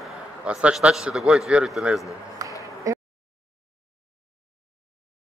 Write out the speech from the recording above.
A sad šta će se dogoditi, vjerujte, ne znam.